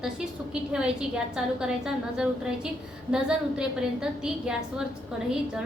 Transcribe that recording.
तशीच सुकी ठेवायची, गॅस चालू करायचा, नजर उतरायची, नजर उतरेपर्यंत ती गॅसवर कढई जळू.